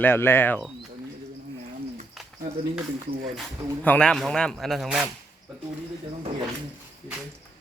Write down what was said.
ແລ້ວແລ້ວ. ຕົວນີ້จะเป็นห้องน้ำนี่ ตัวนี้ก็เป็นครัว ประตูนี้ ຫ້ອງນ້ຳ ຫ້ອງນ້ຳ ອັນນັ້ນຫ້ອງນ້ຳ. ประตูนี้ก็จะต้องเปลี่ยนนี่ ปิดเลย